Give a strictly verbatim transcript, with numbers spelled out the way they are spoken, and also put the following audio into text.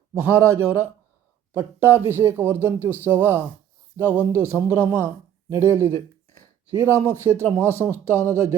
ಮಹಾರಾಜ್ ಅವರ ಪಟ್ಟಾಭಿಷೇಕ ವರ್ಧಂತಿ ಉತ್ಸವದ ಒಂದು ಸಂಭ್ರಮ ನಡೆಯಲಿದೆ. ಶ್ರೀರಾಮ ಕ್ಷೇತ್ರ ಮಹಾಸಂಸ್ಥಾನದ.